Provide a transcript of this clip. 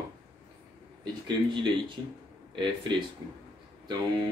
É de creme de leite fresco. Então,